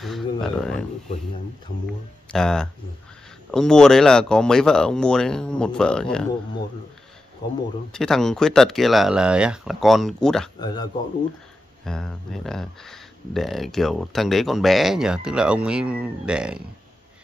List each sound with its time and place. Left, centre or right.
0.0 s speech: centre
2.3 s speech: centre
7.9 s speech: centre
10.6 s speech: centre
11.8 s speech: centre